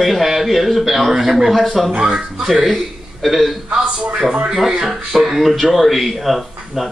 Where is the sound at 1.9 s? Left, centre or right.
Right.